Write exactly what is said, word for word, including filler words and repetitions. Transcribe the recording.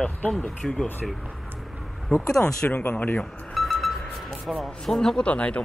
ほとんど休業してる。ロックダウンしてるんかな、リヨン。わからん。そんなことはないと思う。